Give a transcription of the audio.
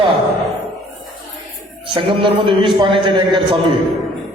संगमनेरमध्ये 20 पाण्याचे टँकर चालू आहे.